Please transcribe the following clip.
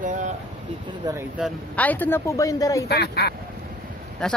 Dito sa Daraitan. Ah, ito na po ba yung Daraitan? Nasa